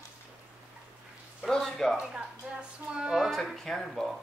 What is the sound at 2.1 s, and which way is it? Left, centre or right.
A woman's voice, centre.